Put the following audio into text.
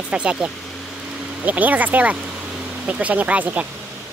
Всякие. Лепнина застыла в предвкушении праздника.